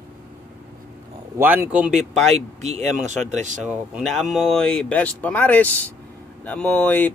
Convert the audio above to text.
1 kombi 5 PM mga sodres. So kung naamoy best pamares, naamoy.